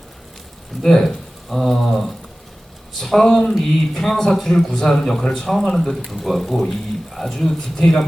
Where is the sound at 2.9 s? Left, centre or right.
Centre.